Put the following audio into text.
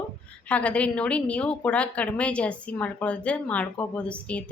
ಹಾಗಾದರೆ ನೋಡಿ, ನೀವು ಕೂಡ ಕಡಿಮೆ ಜಾಸ್ತಿ ಮಾಡ್ಕೊಳ್ಳೋದೇ ಮಾಡ್ಕೋಬೋದು ಸ್ನೇಹಿತರೆ.